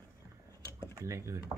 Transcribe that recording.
เป็นเลขอื่น